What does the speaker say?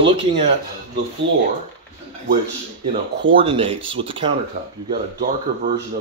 Looking at the floor, which, you know, coordinates with the countertop. You've got a darker version of